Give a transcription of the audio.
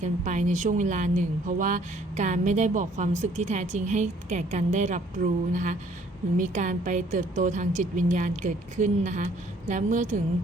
กันไปในช่วงเวลาหนึ่ง เพราะว่าการไม่ได้บอกความรู้สึกที่แท้จริงให้แก่กันได้รับรู้นะคะมีการไปเติบโตทางจิตวิญญาณเกิดขึ้นนะคะ และเมื่อถึง